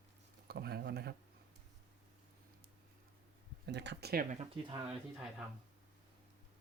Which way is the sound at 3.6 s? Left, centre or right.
Right.